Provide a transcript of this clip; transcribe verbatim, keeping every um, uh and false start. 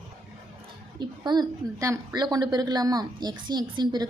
இப்போ டேர்ம் உள்ளே கொண்டு பெருக்கலாமா? எக்ஸையும் எக்ஸையும் பெருக்கு.